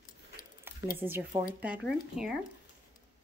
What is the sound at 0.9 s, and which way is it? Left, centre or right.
Speech, centre.